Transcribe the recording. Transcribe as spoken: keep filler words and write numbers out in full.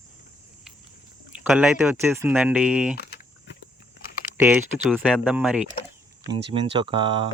కళ్ళు అయితే వచ్చేసిందండి. టేస్ట్ చూసేద్దాం మరి. ఇంచుమించు ఒక.